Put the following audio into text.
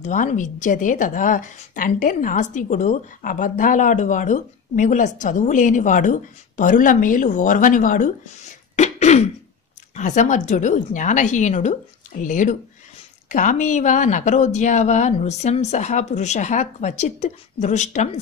విద్వాన్ విద్యతే తదా. అంటే నాస్తికుడు, అబద్ధాలాడువాడు, మిగుల చదువు లేనివాడు, పరుల మేలు ఓర్వనివాడు, అసమర్థుడు, జ్ఞానహీనుడు లేడు. కామీవా నకరోద్యావా నృశంసః పురుషః క్వచిత్ దృష్టం.